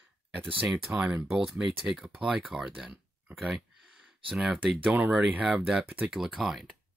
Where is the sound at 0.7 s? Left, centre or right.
Centre.